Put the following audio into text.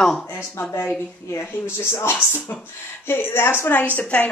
That's my baby. Yeah, he was just awesome. That's when I used to paint.